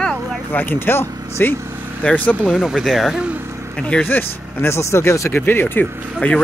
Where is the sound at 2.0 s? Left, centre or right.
Left.